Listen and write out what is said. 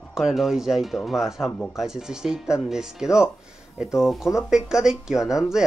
これロイジャイと、まあ3本解説していったんですけど、このペッカデッキは何ぞや。